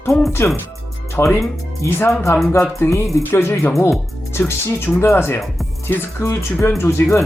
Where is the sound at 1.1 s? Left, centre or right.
Left.